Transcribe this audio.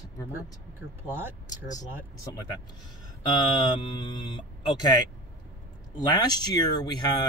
Vermont? Gerblot? Something like that. Okay. Last year we had